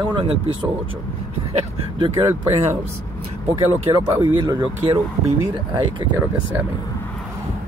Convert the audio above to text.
Uno en el piso 8. Yo quiero el penthouse porque lo quiero para vivirlo. Yo quiero vivir ahí, que quiero que sea mío.